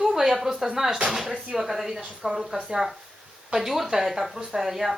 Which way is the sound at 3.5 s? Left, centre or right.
Centre.